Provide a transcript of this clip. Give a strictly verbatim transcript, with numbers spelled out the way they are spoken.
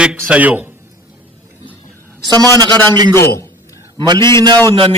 Sa'yo. Sa mga nakaraang linggo, malinaw na.